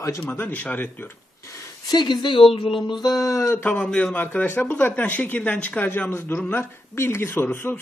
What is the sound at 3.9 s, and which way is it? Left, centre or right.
Speech, left.